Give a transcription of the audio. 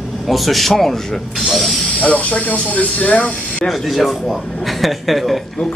On se change. Voilà. Alors chacun son vestiaire. J'ai déjà froid. Donc.